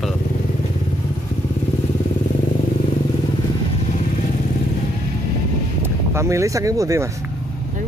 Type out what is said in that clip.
Family saking pundi, Mas?